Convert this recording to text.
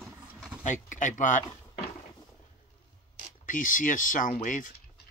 I bought PCS Soundwave.